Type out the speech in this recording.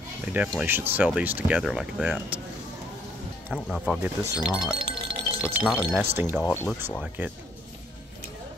They definitely should sell these together like that. I don't know if I'll get this or not. So it's not a nesting doll, it looks like it.